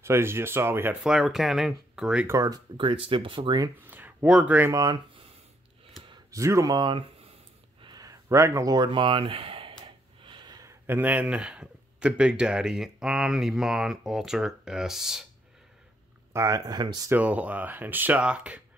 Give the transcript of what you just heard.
So as you just saw, we had Flower Cannon, great card, great staple for green. War Greymon, Zudomon, Ragnalordmon, and then the Big Daddy, Omnimon Alter S. I am still in shock.